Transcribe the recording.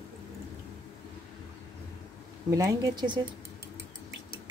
मिलाएंगे अच्छे से।